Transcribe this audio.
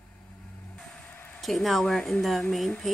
Okay, now we're in the main page.